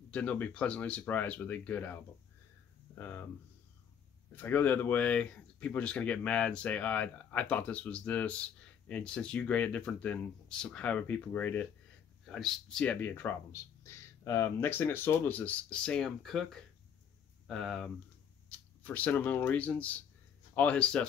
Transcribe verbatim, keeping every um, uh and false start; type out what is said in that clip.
Then they'll be pleasantly surprised with a good album. Um, if I go the other way, people are just gonna get mad and say, I, I thought this was this, and since you grade it different than some, however people grade it, I just see that being problems. Um, next thing that sold was this Sam Cooke, um, for sentimental reasons. All his stuff.